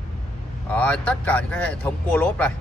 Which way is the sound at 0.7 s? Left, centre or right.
Centre.